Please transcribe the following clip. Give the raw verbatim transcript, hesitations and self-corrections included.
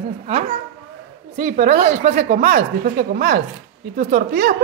¿Ah? Sí, pero eso después que comas, después que comas. ¿Y tus tortillas?